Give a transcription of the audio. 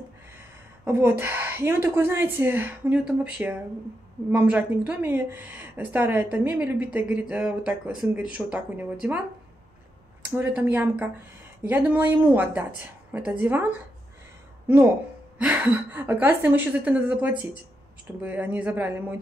Вот. И он такой, знаете, у него там вообще бомжатник в доме, старая там мебель убитая, говорит, вот так, сын говорит, что вот так у него диван, уже там ямка. Я думала ему отдать этот диван, но, оказывается, ему еще за это надо заплатить, чтобы они забрали мой.